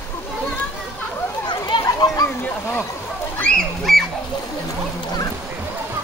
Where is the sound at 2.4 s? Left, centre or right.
Left.